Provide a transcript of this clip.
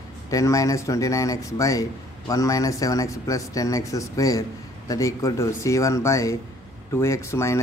10 minus 29x by 1 minus 7x plus 10x square, that equal to c1 by 2x minus.